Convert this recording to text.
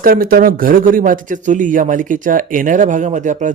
नमस्कार मित्रांनो, घरोघरी मातीच्या चुली या मालिकेच्या येणाऱ्या भागामध्ये आपल्याला.